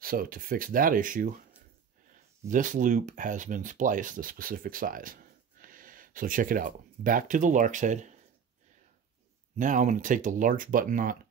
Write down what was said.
So to fix that issue, this loop has been spliced a specific size. So check it out. Back to the Larkshead. Now I'm going to take the large button knot.